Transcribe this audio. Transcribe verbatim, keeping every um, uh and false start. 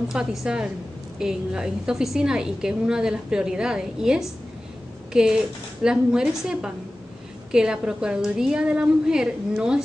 Enfatizar en, la, en esta oficina y que es una de las prioridades, y es que las mujeres sepan que la Procuraduría de la Mujer no es